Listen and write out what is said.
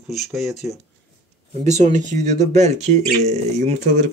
Kuluçka yatıyor. Bir sonraki videoda belki yumurtaları